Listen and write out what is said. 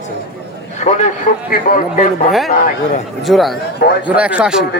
90 90, হ্যাঁ, জোড়া জোড়া 180।